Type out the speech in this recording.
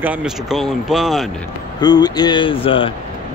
Got Mr. Cullen Bunn, who is